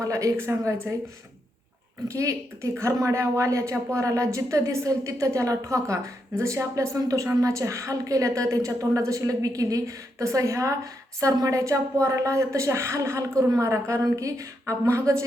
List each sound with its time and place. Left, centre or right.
0.0 s a woman's voice: right
2.0 s a woman's voice: right